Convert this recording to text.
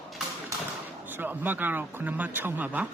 ဆိုတော့အမှတ်ကတော့9မှတ်6မှတ်ပါ။